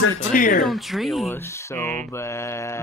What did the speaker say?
A tear. Don't dream. It was so bad.